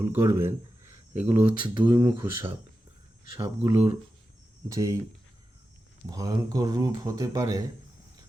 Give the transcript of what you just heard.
ভুল করবেন, এগুলো হচ্ছে দুই মুখো সাপ। সাপগুলোর যেই ভয়ঙ্কর রূপ হতে পারে।